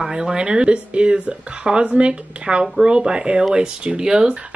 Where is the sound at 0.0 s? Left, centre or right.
Centre.